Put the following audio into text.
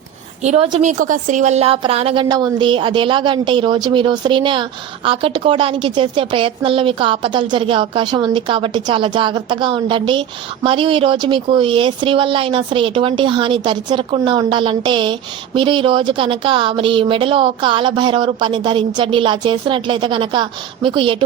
ఈరోజు మీకు ఒక స్త్రీ వల్ల ప్రాణగండం ఉంది. అది ఎలాగంటే ఈరోజు మీరు స్త్రీని ఆకట్టుకోవడానికి చేసే ప్రయత్నంలో మీకు ఆపదలు జరిగే అవకాశం ఉంది కాబట్టి చాలా జాగ్రత్తగా ఉండండి. మరియు ఈరోజు మీకు ఏ స్త్రీ వల్ల అయినా సరే ఎటువంటి హాని దరిచేరకుండా ఉండాలంటే మీరు ఈరోజు కనుక మరి మెడలో కాలభైరవ రూపాన్ని ధరించండి. ఇలా చేసినట్లయితే కనుక మీకు ఎటువంటి